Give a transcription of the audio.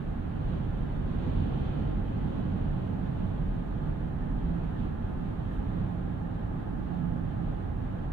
(no speech)